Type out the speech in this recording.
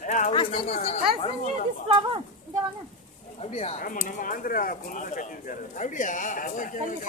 I send you this flower. இங்க வாங்க. அப்படியா? ஆமா, நம்ம ஆந்திரா பொண்ணு தான் கட்டியிருக்காரு. அப்படியா? ஓகே.